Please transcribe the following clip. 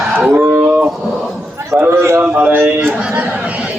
Om Parvathamalai.